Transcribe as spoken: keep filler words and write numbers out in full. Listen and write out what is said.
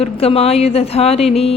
దుర్గమాయుధధారిణి.